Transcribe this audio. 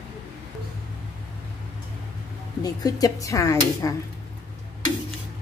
นี่คือจับฉ่ายค่ะ